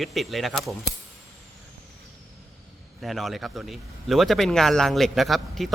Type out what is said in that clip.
ยึดติดเลยนะครับผม แน่นอนเลยครับตัวนี้ หรือว่าจะเป็นงานรางเหล็กนะครับที่